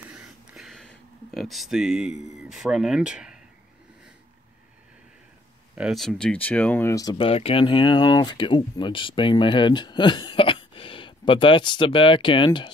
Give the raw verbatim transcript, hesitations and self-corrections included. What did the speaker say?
That's the front end. Add some detail. There's the back end here. I don't know if you get. Oh, I just banged my head. But that's the back end.